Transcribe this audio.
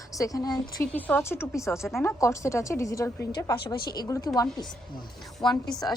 So এখানে three পিসও আছে, টু পিসও আছে, তাই না? কটসেট আছে ডিজিটাল প্রিন্টের পাশাপাশি। এগুলো কি one piece? One piece.